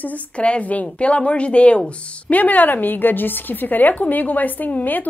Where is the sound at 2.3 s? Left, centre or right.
Left.